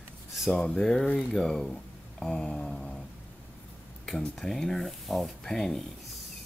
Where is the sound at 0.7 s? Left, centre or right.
Centre.